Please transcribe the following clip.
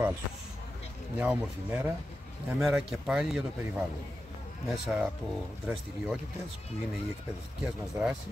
Άλσος. Μια όμορφη μέρα, μια μέρα και πάλι για το περιβάλλον. Μέσα από δραστηριότητες που είναι οι εκπαιδευτικές μας δράσεις.